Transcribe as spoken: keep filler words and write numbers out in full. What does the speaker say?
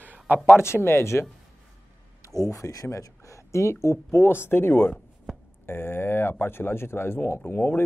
A parte média, ou feixe médio, e o posterior, é a parte lá de trás do ombro. Um ombro.